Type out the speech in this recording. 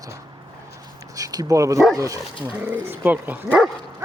To się kibole będą nazywać. No, spoko.